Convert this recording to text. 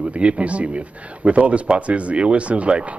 With the APC, with all these parties, it always seems like